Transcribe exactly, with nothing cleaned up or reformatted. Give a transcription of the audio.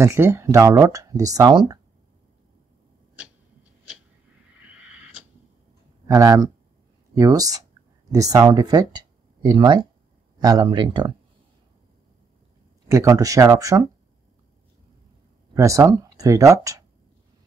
Recently download the sound and I'm use the sound effect in my alarm ringtone. Click on to share option, press on three dot.